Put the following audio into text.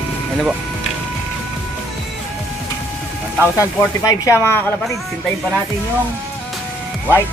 Ano po? 1,045 siya mga kalapatid. Sintayin pa natin yung white.